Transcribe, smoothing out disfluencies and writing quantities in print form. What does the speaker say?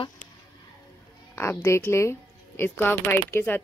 आप देख लें, इसको आप वाइट के साथ।